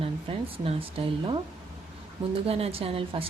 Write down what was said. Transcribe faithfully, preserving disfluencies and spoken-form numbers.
Friends నా స్టైల్లో. ముందుగా నా ఛానల్ ఫస్ట్.